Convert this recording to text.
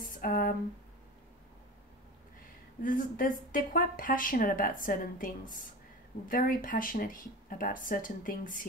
They're quite passionate about certain things. Very passionate about certain things.